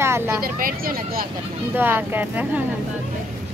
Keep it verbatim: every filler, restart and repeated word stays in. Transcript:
इधर बैठती हो ना, दुआ करना। दुआ करना।